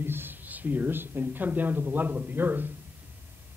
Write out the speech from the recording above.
Spheres and you come down to the level of the Earth,